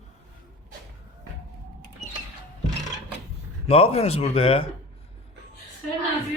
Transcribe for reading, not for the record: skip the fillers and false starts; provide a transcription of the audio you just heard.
Ne yapıyorsunuz burada ya? Sen ne yapıyorsun?